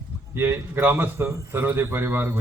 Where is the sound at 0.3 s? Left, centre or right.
Right.